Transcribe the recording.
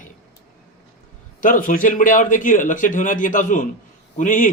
तर सोशल मीडियावर देखील लक्ष ठेवण्यात येत असून कुणीही.